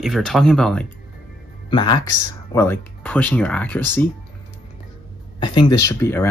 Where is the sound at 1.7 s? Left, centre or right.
Centre.